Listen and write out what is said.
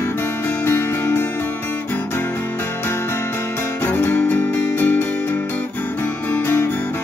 (no speech)